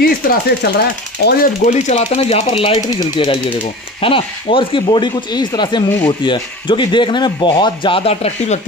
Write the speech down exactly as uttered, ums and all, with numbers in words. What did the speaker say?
इस तरह से चल रहा है। और ये गोली चलाते हैं ना, यहाँ पर लाइट भी जलती है गाइस, ये देखो, है ना। और इसकी बॉडी कुछ इस तरह से मूव होती है, जो कि देखने में बहुत ज्यादा अट्रैक्टिव लगती है।